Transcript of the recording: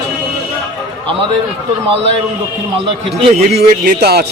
আমাদের উত্তর মালদা এবং দক্ষিণ মালদার ক্ষেত্রে দুটো হেভিওয়েট নেতা আছে।